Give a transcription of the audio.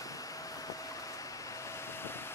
(no speech)